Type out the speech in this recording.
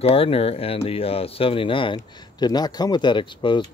Gardner and the 79 did not come with that exposed.